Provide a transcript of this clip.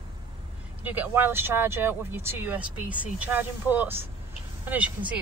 You do get a wireless charger with your two USB-C charging ports, and as you can see,